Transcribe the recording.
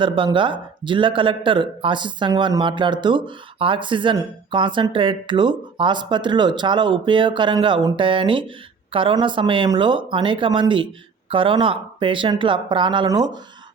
సందర్భంగా జిల్లా కలెక్టర్ ఆశిష్ సంగ్వాన్ మాట్లాడుతూ ఆక్సిజన్ కాన్సంట్రేటర్లు ఆసుపత్రిలో చాలా ఉపయోగకరంగా ఉంటాయని, కరోనా సమయంలో అనేక మంది కరోనా పేషెంట్ల ప్రాణాలను.